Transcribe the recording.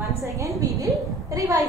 Once again we will revise.